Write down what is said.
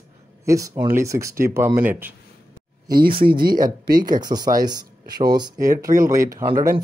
is only 60 per minute. ECG at peak exercise shows atrial rate 100.